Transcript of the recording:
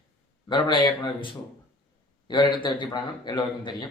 பிரபல இயக்குனர் விஷ்ணு. இவர் எடுத்த வெற்றி படங்கள் எல்லோருக்கும் தெரியும்.